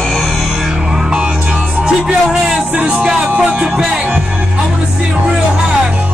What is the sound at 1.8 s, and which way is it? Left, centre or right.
Music, centre.